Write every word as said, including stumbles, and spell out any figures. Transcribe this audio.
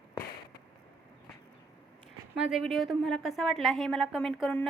माझा व्हिडिओ तुम्हाला कसा वाटला हे मला कमेंट करून.